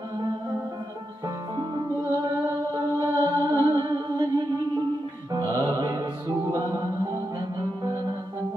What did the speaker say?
Mãe abençoada.